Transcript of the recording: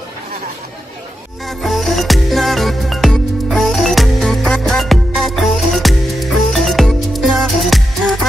(no speech)